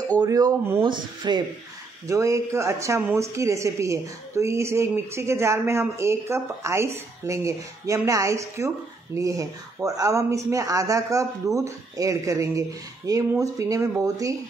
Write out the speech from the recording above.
Oreo मूस फ्रेप जो एक अच्छा मूस की रेसिपी है। तो इस एक मिक्सी के जार में हम 1 कप आइस लेंगे। ये हमने आइस क्यूब लिए हैं और अब हम इसमें आधा कप दूध ऐड करेंगे। ये मूस पीने में बहुत ही